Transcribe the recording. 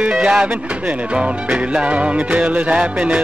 Jiving, then it won't be long until there's happiness.